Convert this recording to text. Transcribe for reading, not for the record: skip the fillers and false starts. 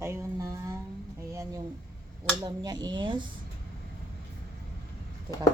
Tayo ng, ayan yung ulam niya is